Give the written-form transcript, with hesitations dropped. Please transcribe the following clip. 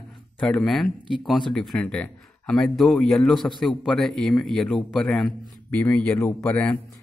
Third में कि कौन सा डिफरेंट है। हमारे दो येलो सबसे ऊपर है, ए में येलो ऊपर है, बी में येलो ऊपर है।